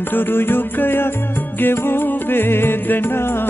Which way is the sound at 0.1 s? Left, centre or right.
Left.